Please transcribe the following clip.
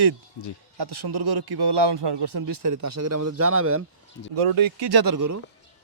জি। এত সুন্দর গরু কিভাবে লালন পালন করছেন বিস্তারিত আশা করি আমাদের জানাবেন। গরুটি কি জাতের গরু?